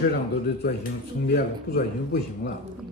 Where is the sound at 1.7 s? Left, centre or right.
Left.